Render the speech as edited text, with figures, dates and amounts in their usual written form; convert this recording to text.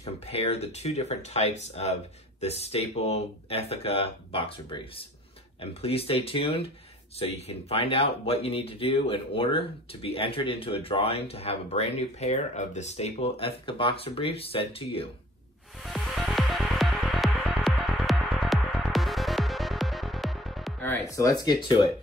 Compare the two different types of the Staple Ethika boxer briefs. And please stay tuned so you can find out what you need to do in order to be entered into a drawing to have a brand new pair of the Staple Ethika boxer briefs sent to you. All right, so let's get to it.